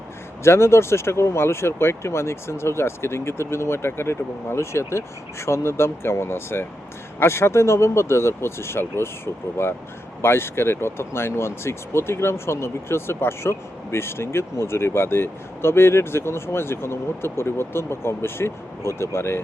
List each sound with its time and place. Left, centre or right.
0.4 s speech: left